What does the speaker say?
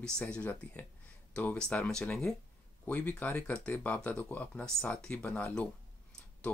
भी सहज हो जाती है। तो विस्तार में चलेंगे। कोई भी कार्य करते बाप दादा को अपना साथी बना लो। तो।